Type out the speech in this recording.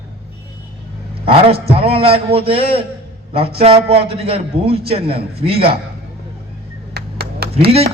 ఆ రోజు స్థలం లేకపోతే లచ్చాపోతుడి గారి భూమి ఇచ్చాను నేను ఫ్రీగా.